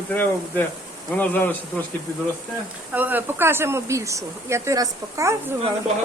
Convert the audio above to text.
Треба буде, вона зараз ще трошки підросте. Покажемо більшу. Я той раз показувала.